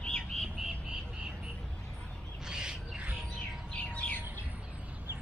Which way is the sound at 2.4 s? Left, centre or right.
Centre.